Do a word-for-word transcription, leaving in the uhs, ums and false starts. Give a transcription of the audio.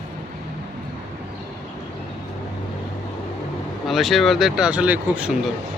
মালয়েশিয়ার ওয়েদারটা আসলে খুব সুন্দর।